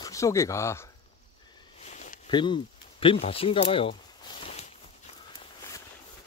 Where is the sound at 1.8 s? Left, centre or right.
Left.